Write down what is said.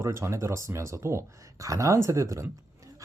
전해 들었으면서도 가나안 세대들은.